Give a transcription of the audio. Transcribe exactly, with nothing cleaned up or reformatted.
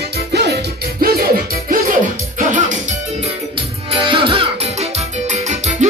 Hey, let's go, let's go. Ha ha. Ha ha.